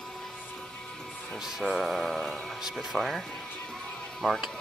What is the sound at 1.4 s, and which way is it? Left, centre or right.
Speech, centre.